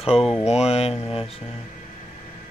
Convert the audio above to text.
Code 1.